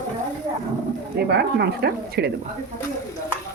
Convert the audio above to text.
এবার মাংসটা ছেড়ে দেবো।